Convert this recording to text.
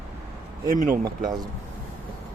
Emin olmak lazım.